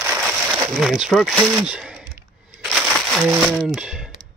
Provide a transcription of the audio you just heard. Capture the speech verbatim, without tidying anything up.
The instructions and